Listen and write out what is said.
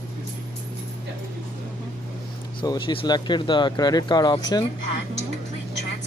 So she selected the credit card option.